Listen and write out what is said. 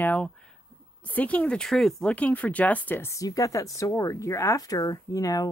Seeking the truth, looking for justice. You've got that sword. You're after,